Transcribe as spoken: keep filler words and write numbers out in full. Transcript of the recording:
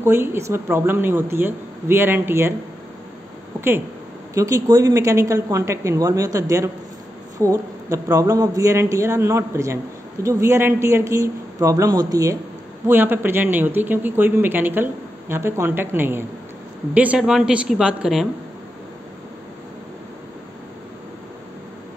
कोई इसमें प्रॉब्लम नहीं होती है wear and tear, okay, क्योंकि कोई भी mechanical contact involve नहीं होता। Therefore the problem of wear and tear are not present. तो जो wear and tear की प्रॉब्लम होती है वो यहाँ पे प्रेजेंट नहीं होती क्योंकि कोई भी मैकेनिकल यहाँ पे कॉन्टैक्ट नहीं है। डिसएडवांटेज की बात करें हम।